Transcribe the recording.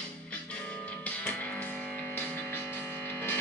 (no speech)